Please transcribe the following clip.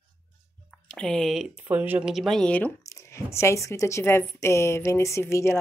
Foi um joguinho de banheiro. Se a inscrita estiver vendo esse vídeo, ela